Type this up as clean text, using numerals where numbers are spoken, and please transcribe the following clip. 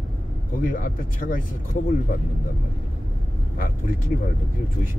거기 앞에 차가 있어서 커브를 밟는단 말이에요. 아, 브레이크를 밟아. 조심.